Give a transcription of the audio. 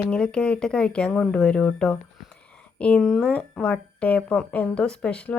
എന്തെങ്കിലുമൊക്കെ ആയിട്ട് കഴിക്കാൻ കൊണ്ടുവരും കേട്ടോ. ഇന്ന് വട്ടയപ്പം എന്തോ സ്പെഷ്യൽ.